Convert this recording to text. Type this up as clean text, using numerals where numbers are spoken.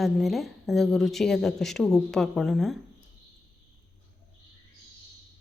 ಆದಮೇಲೆ ಅದಕ್ಕೆ ರುಚಿಗೆ ತಕ್ಕಷ್ಟು ಉಪ್ಪು ಹಾಕ್ಕೊಳ್ಳೋಣ.